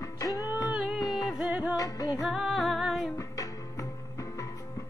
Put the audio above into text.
To leave it all behind.